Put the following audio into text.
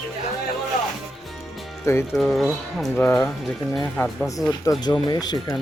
তো এই তো আমরা যেখানে হাট বাজারটা জমে সেখানে।